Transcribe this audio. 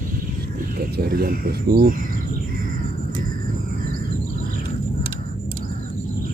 Tiga jarian bosku.